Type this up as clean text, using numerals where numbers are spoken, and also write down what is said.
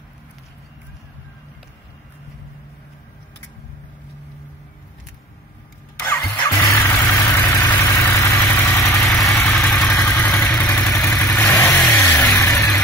(no speech)